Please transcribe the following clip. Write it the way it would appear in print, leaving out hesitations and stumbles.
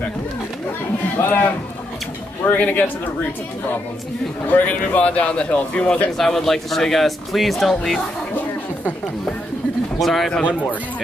But we're gonna get to the root of the problem. We're gonna move on down the hill. A few more things I would like to show you guys. Please don't leave. Sorry, one more.